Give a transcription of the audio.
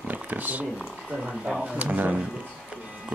Like this. And then.